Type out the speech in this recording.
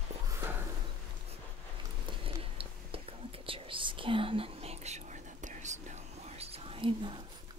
Take a look at your skin and make sure that there's no more sign of.